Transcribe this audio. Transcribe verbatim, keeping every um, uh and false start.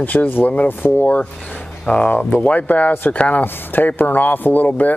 Inches, limit of four. Uh, the white bass are kind of tapering off a little bit.